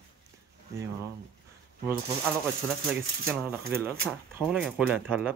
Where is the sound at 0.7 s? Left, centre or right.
Centre.